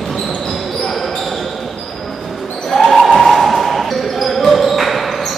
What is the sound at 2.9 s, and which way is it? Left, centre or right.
Basketball bounce, centre.